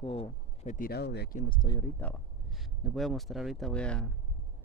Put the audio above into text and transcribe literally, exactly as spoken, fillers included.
Retirado de aquí donde estoy ahorita, va. Les voy a mostrar ahorita, voy a